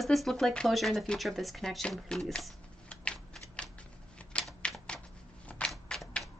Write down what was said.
Does this look like closure in the future of this connection, please?